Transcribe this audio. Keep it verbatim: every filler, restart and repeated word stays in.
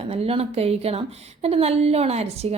നല്ലോണം കഴുകണം. എന്നിട്ട് നല്ലോണം അരച്ച്.